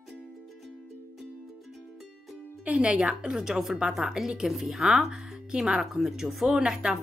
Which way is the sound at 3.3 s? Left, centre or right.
Centre.